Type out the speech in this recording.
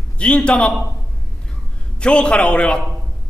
銀玉、今日から俺は。